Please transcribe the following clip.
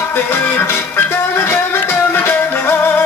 Babe, tell me, tell me, tell me, tell me how.